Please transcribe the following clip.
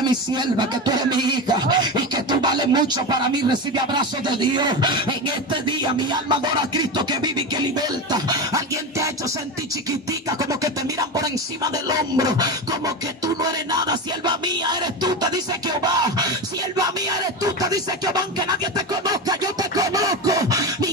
Mi sierva, que tú eres mi hija y que tú vales mucho para mí. Recibe abrazos de Dios en este día. Mi alma adora a Cristo que vive y que liberta. Alguien te ha hecho sentir chiquitica, como que te miran por encima del hombro, como que tú no eres nada. Sierva mía eres tú, te dice Jehová. Sierva mía eres tú, te dice Jehová. Aunque nadie te conozca, yo te conozco. Mi